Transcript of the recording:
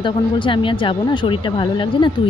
তখন বলছে আমি আর যাবো না, শরীরটা ভালো লাগছে না, তুই।